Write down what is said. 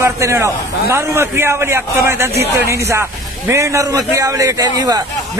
පරිවර්තනය වෙනවා. නරුම ක්‍රියාවලියක් තමයි දැන් සිද්ධ වෙන්නේ. ඒ නිසා මේ නරුම ක්‍රියාවලියට එරෙහිව.